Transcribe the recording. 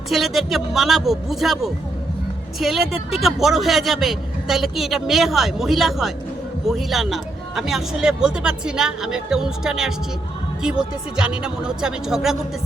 ছেলেদেরকে মানাবো, বুঝাবো, ছেলেদের থেকে বড় হয়ে যাবে, তাহলে কি এটা মেয়ে হয়, মহিলা হয়? মহিলা না। আমি আসলে বলতে পারছি না, আমি একটা অনুষ্ঠানে আসছি, কি বলতেছি জানি না, মনে হচ্ছে আমি ঝগড়া করতেছি।